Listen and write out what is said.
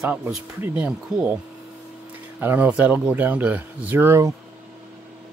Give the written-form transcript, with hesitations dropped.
Thought was pretty damn cool. I don't know if that'll go down to zero.